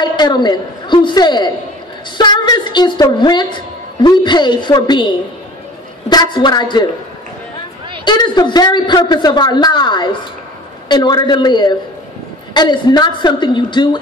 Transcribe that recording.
Eddleman, who said, "Service is the rent we pay for being." That's what I do. It is the very purpose of our lives in order to live. And it's not something you do.